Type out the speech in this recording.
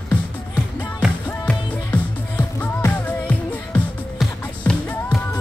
Now you're plain boring. I should know.